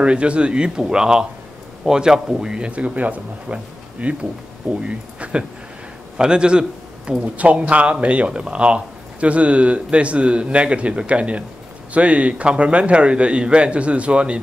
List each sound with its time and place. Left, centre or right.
0.0 s speech: right